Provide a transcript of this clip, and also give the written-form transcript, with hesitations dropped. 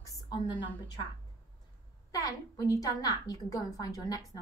On the number track. Then, when you've done that, you can go and find your next number.